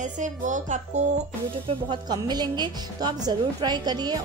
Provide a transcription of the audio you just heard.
ऐसे वर्क आपको यूट्यूब पे बहुत कम मिलेंगे, तो आप ज़रूर ट्राई करिए।